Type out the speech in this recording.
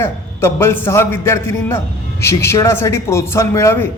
तब्बल 6 विद्यार्थिनींना शिक्षणासाठी प्रोत्साहन मिळावे.